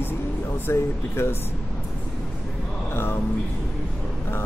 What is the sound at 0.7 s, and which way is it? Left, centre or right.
Speech, left.